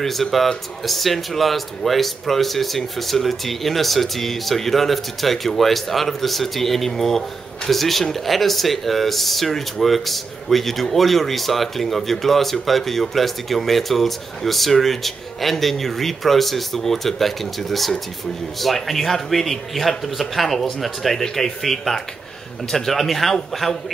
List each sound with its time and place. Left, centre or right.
0.0 s speech: centre